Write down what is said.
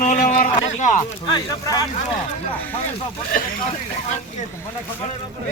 મને ખબર.